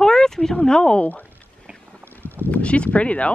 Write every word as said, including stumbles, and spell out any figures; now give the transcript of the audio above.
Horse? We don't know. She's pretty though.